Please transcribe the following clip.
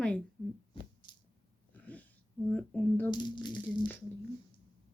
Onu da bildirmiş olayım.